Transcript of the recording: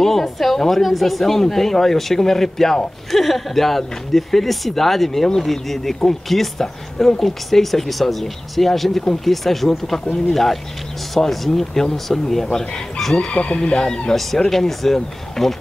É uma realização, não tem, ó, eu chego a me arrepiar, ó, de felicidade mesmo, de conquista. Eu não conquistei isso aqui sozinho. Se a gente conquista junto com a comunidade. Sozinho eu não sou ninguém. Agora, junto com a comunidade, nós se organizando,